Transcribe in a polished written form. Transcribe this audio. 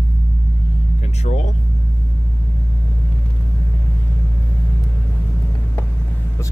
Control. Let's